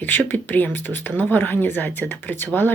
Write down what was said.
Якщо підприємство, установа, організація, де працювала